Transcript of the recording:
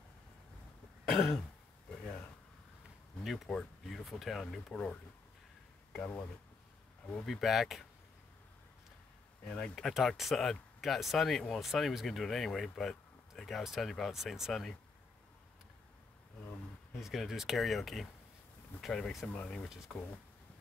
But yeah, Newport, beautiful town, Newport, Oregon. Gotta love it. I will be back. And I talked to, I got Sonny. Well, Sonny was gonna do it anyway, but the guy was telling you about St. Sonny. He's gonna do his karaoke and try to make some money, which is cool.